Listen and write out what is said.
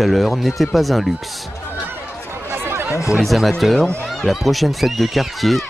À l'heure n'était pas un luxe. Pour les amateurs, la prochaine fête de quartier